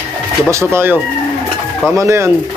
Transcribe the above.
Labas na tayo. Tama na yan.